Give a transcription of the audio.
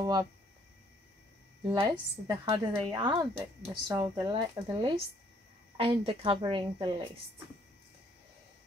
Up less. The harder they are, the show the least, and the covering the least.